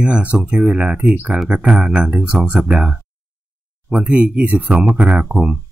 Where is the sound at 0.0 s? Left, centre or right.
Right.